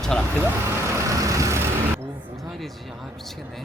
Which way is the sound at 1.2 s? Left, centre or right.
Right.